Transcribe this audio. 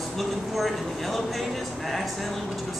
Looking for it in the yellow pages, and I accidentally went to go